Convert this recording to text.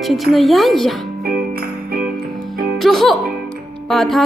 轻轻的压一压，之后把它。